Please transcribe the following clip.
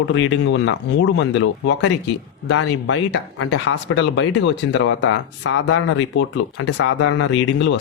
Reading ఉన్న 3 మందిలో ఒకరికి దాని బయట అంటే హాస్పిటల్ బయటకు వచ్చిన తర్వాత సాధారణ రిపోర్ట్లు అంటే సాధారణ రీడింగ్లు.